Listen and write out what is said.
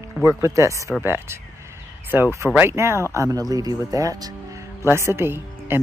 Work with this for a bit. So for right now, I'm going to leave you with that. Blessed be. And